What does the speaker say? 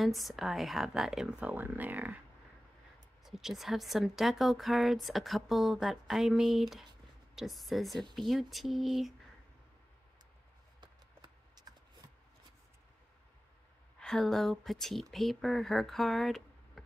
I have that info in there. So just have some deco cards, a couple that I made. Just says a beauty. Hello Petite Paper, her card.